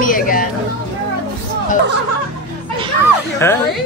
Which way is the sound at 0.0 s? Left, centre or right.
Left.